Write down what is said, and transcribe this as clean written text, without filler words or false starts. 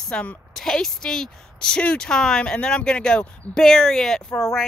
Some tasty chew time, and then I'm going to go bury it for a rain.